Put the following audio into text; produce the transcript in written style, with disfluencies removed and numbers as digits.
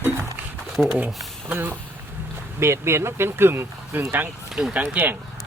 โอ้โอ้ มัน เบสมันเป็นกึ่งกลางแจ้ง